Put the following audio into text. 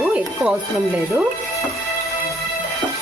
ఎక్కువ అవసరం లేదు.